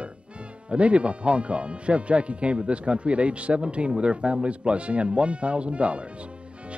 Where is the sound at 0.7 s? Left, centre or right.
Right.